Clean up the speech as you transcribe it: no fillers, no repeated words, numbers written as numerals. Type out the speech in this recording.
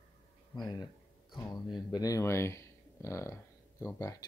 Might end up calling in. But anyway, go back to.